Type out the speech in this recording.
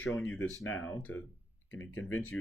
Showing you this now to convince you.